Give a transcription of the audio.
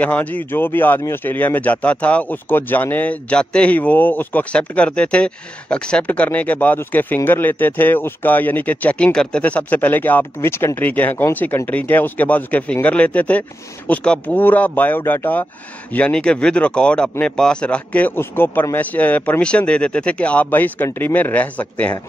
हाँ जी, जो भी आदमी ऑस्ट्रेलिया में जाता था उसको जाते ही वो उसको एक्सेप्ट करते थे। एक्सेप्ट करने के बाद उसके फिंगर लेते थे, उसका यानी कि चेकिंग करते थे सबसे पहले कि आप which country के हैं, कौन सी कंट्री के हैं। उसके बाद उसके फिंगर लेते थे, उसका पूरा बायोडाटा यानी कि विद रिकॉर्ड अपने पास रख के उसको परमिशन दे देते थे कि आप भाई इस कंट्री में रह सकते हैं।